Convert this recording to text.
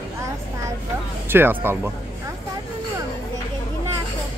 Asta albă. Ce e asta albă? Asta albă nu am idee, e din aia.